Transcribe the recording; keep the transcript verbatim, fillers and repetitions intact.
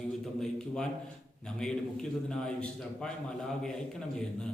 ജീവിതം നയിക്കുവാൻ അങ്ങയുടെ മുഖ്യദൂതനായ വിശുദ്ധ റപ്പായേൽ മാലാഖയെ അയക്കണമേ എന്ന്.